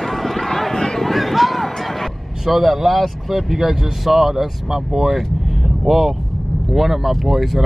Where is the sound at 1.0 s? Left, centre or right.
Centre.